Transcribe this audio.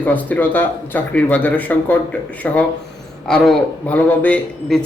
অস্থিরতা, চাকরির বাজারের সংকট সহ আরও ভালোভাবে।